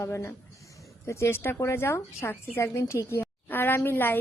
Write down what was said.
হবে না। তো চেষ্টা করে যাও, সাকসেস একদিন ঠিকই। আর আমি লাইভ।